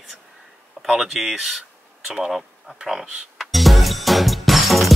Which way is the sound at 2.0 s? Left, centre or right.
Centre.